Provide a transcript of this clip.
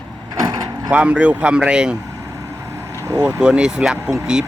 ความเร็วความแรง โอ้ ตัวนี้สลักปุงกี